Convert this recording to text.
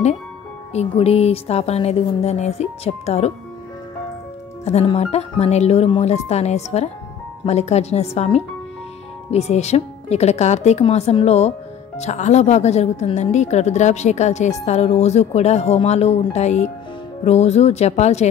ఈ గుడి స్థాపన అనేది ఉందనేసి చెప్తారు. అదనమాట మన నెల్లూరు మూలస్థానేశ్వర మల్లికార్జున స్వామి విశేషం. ఇక్కడ కార్తీక మాసంలో చాలా బాగా జరుగుతుందండి. ఇక్కడ రుద్రాభిషేకాలు చేస్తారు, రోజు కూడా హోమాలు ఉంటాయి, రోజు జపాలు.